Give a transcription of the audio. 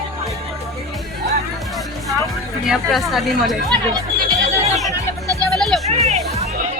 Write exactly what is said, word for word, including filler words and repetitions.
અહીંયા પ્રસાદી મળે છે.